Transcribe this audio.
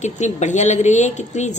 कितनी बढ़िया लग रही है, कितनी।